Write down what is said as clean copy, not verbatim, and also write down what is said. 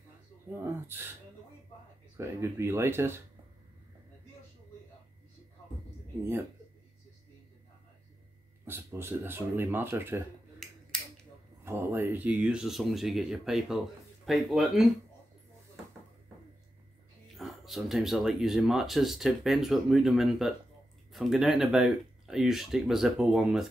So that's quite a good wee lighter. Yep. I suppose it doesn't really matter to what lighter you use as long as you get your pipe lit. Sometimes I like using matches, depends what mood I'm in, but if I'm going out and about, I usually take my Zippo one with.